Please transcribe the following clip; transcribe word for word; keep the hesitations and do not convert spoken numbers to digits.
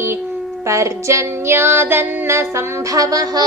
पर्जन्यादन्नसम्भवः।